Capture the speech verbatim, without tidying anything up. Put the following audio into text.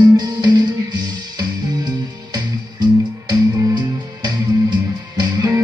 (no speech)